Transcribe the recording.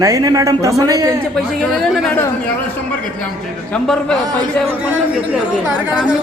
नाही नाही मॅडम, तसं नाही आहे. त्यांचे पैसे गेलेले ना मॅडम. यावेळेस 100 घेतले आमच्या इथे. 100 रुपये पैसे 50 घेतले होते.